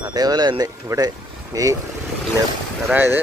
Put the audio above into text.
അതേപോലെ തന്നെ ഇവിടെ ഈ അതായത്.